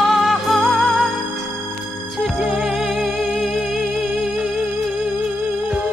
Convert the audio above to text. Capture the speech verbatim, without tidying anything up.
Heart today.